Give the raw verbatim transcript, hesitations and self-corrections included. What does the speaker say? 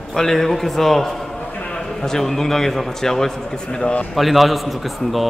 빨리 회복해서 다시 운동장에서 같이 야구했으면 좋겠습니다. 빨리 나으셨으면 좋겠습니다.